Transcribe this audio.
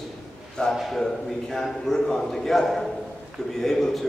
That we can work on together to be able to.